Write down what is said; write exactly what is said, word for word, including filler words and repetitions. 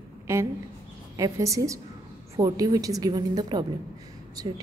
And F S is forty, which is given in the problem. So it.